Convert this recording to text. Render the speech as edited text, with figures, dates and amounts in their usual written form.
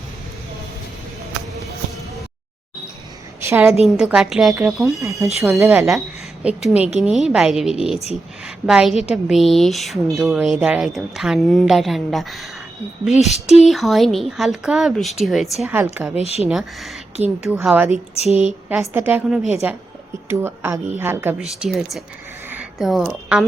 সারাদিন তো কাটলো একরকম, এখন সন্ধ্যাবেলা একটু মেয়েকে নিয়ে বাইরে বেরিয়েছি। বাইরেটা বেশ সুন্দর ওয়েদার, একদম ঠান্ডা ঠান্ডা। বৃষ্টি হয়নি, হালকা বৃষ্টি হয়েছে, হালকা, বেশি না, কিন্তু হাওয়া দিচ্ছে। রাস্তাটা এখনও ভেজা, একটু আগেই হালকা বৃষ্টি হয়েছে। তো।